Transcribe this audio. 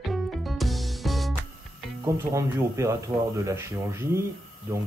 Compte rendu opératoire de la chirurgie, donc.